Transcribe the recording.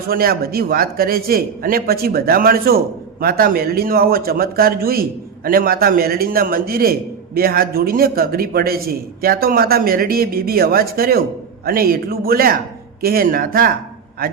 માણસોને આ બધી વાત કરે છે અને પછી બધા માણસો માતા મેલડીનો આવો ચમત્કાર જોઈ અને માતા મેલડીના મંદિરે બે હાથ જોડીને કગરી પડે છે. ત્યાં તો માતા મેલડીએ બીબી અવાજ કર્યો અને એટલું બોલ્યા કે હે નાથા, આજે